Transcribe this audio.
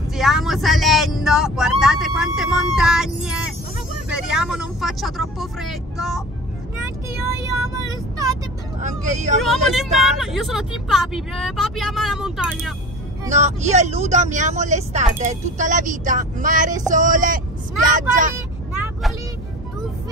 Stiamo salendo, guardate quante montagne. Speriamo non faccia troppo freddo. Neanche io amo l'estate. Anche io amo l'inverno. Io sono team Papi, Papi ama la montagna. No, io e Ludo amiamo l'estate, tutta la vita. Mare, sole, spiaggia. Napoli, Napoli, tuffi.